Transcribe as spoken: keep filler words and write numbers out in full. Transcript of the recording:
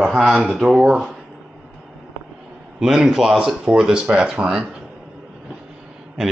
Behind the door, linen closet for this bathroom. And